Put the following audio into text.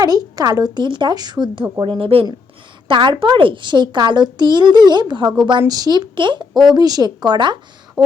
কালো তিলটা শুদ্ধ করে নেবেন। তারপরে সেই কালো তিল দিয়ে ভগবান শিবকে অভিষেক করা।